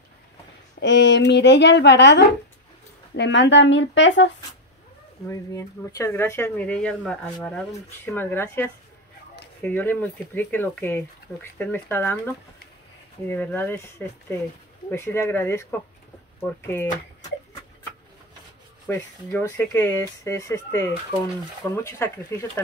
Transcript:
Mireya Alvarado le manda 1000 pesos. Muy bien, muchas gracias, Mireya Alvarado, muchísimas gracias. Que Dios le multiplique lo que usted me está dando. Y de verdad es, pues sí le agradezco, porque pues yo sé que es con mucho sacrificio también.